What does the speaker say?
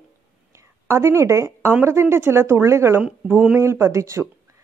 അതിനിടെ അമൃതിന്റെ ചില തുള്ളികളും ഭൂമിയിൽ പതിച്ചു.